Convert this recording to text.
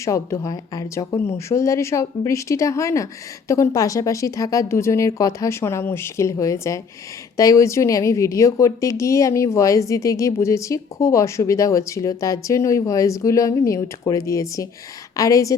শব্দ হয়। আর যখন মুষলধারে সব বৃষ্টিটা হয় না, তখন পাশাপাশি থাকা দুজনের কথা শোনা মুশকিল হয়ে যায়। তাই ওই জন্যে আমি ভিডিও করতে গিয়ে, আমি ভয়েস দিতে গিয়ে বুঝেছি খুব অসুবিধা হচ্ছিলো, তার জন্য ওই ভয়েসগুলো আমি মিউট করে দিয়েছি। আর এই যে।